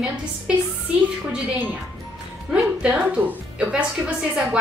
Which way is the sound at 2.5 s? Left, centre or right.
Centre.